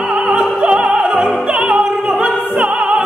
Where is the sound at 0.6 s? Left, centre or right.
Right.